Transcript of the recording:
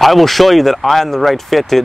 I will show you that I am the right fit to